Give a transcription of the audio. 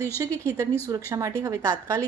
છે કે ખેતરની સુરક્ષા માટે હવે તાત્કાલિક.